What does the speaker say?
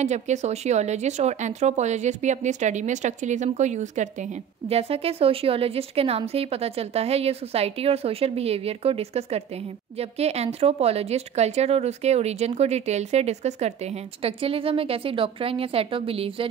जबकि सोशियोलॉजिस्ट और एंथ्रोपोलॉजिस्ट भी अपनी स्टडी में स्ट्रक्चरलिज्म को यूज़ करते हैं। जैसा कि सोशियोलॉजिस्ट के नाम से ही पता चलता है, ये सोसाइटी और सोशल बिहेवियर को डिस्कस करते हैं, जबकि एंथ्रोपोलॉजिस्ट कल्चर और उसके ओरिजिन को डिटेल से डिस्कस करते हैं। स्ट्रक्चरलिज्म एक ऐसी डॉक्ट्राइन या set of beliefs है।